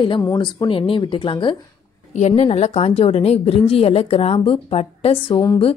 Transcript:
இல்லை 3 ஸ்பூன் எண்ணெய் விட்டுக்கலாங்க. எண்ணெய் நல்லா காஞ்ச உடனே பிரிஞ்சி இலை, கிராம்பு, பட்டை, சோம்பு,